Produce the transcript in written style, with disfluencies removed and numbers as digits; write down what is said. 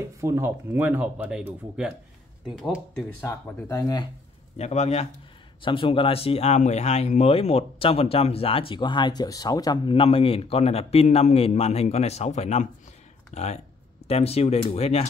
Full hộp, nguyên hộp và đầy đủ phụ kiện, từ ốp, từ sạc và từ tai nghe nha các bác nhá. Samsung Galaxy A12 mới 100%, giá chỉ có 2.650.000. Con này là pin 5.000, màn hình con này 6,5. Đấy, tem siêu đầy đủ hết nhá.